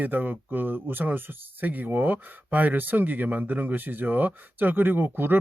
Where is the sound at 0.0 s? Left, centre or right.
Right.